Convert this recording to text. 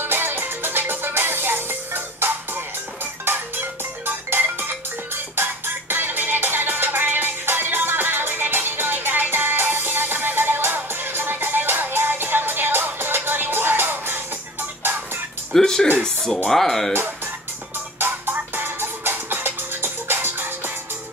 This shit is slide.